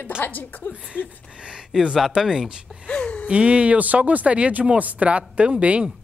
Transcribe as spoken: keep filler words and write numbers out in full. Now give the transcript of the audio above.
Inclusive. Exatamente. E eu só gostaria de mostrar também.